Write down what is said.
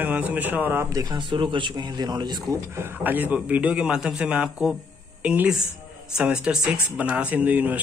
हिमांशु मिश्रा और आप देखना शुरू कर चुके हैं the knowledge scoop. आज इस वीडियो के माध्यम से मैं आपको English semester 6 Banaras Hindu university.